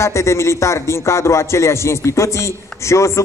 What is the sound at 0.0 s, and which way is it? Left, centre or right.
A man's voice, left.